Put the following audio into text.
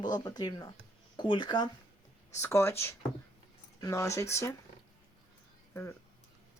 Було потрібно кулька, скотч, ножиці,